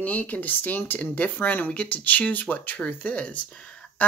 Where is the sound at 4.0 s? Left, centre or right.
Left.